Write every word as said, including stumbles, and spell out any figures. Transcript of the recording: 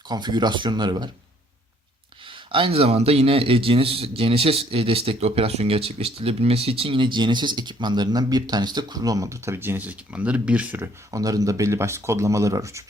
Konfigürasyonları var. Aynı zamanda yine e, G N S S, G N S S destekli operasyon gerçekleştirilebilmesi için yine G N S S ekipmanlarından bir tanesi de kurulu olmalıdır. Tabii G N S S ekipmanları bir sürü. Onların da belli başlı kodlamaları var.